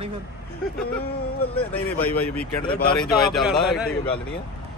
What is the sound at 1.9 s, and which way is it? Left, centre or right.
Speech, centre.